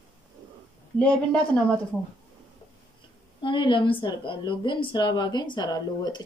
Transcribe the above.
ሌብነት ነው መጥፎ። እኔ ለምን ሰርቃለሁ? ግን ስራ ባገኝ ሰራለሁ ወጥቼ።